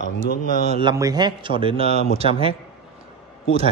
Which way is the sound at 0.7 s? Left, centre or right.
Centre.